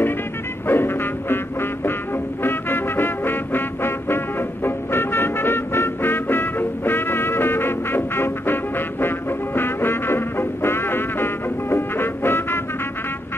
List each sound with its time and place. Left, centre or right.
0.7 s music: left